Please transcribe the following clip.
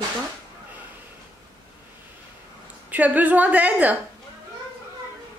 Tu as besoin d'aide?